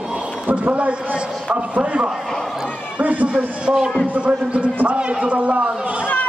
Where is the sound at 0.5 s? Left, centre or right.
Right.